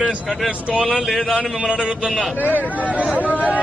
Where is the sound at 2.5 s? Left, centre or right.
Left.